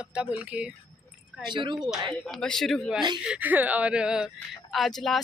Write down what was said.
हफ्ता बोल के शुरू हुआ है। बस शुरू हुआ है और आज लास्ट।